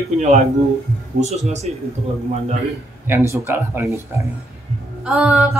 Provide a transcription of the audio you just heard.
Punya lagu khusus nggak sih untuk lagu Mandarin? Yang disuka lah, paling disuka.